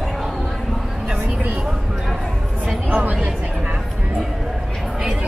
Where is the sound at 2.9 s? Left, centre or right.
Right.